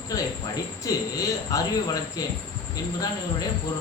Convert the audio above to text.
படித்து அறிவை வளர்த்தேன் என்பதுதான் இவருடைய பொருள்.